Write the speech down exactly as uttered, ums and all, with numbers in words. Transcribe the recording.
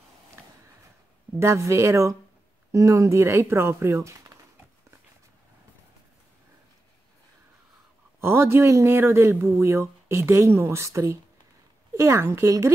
Davvero? Non direi proprio. Odio il nero del buio e dei mostri, e anche il grigio.